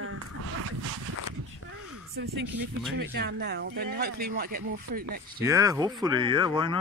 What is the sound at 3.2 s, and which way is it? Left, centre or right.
Speech, right.